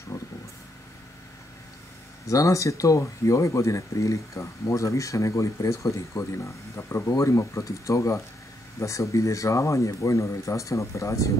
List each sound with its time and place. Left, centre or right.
2.2 s speech: left